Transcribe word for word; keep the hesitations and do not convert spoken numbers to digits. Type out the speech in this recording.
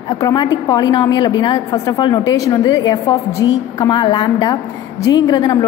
Chromatic polynomial அப்படின்னா first of all notation வந்து f of g comma lambda. ஜிங்கிறது நம்மளோட.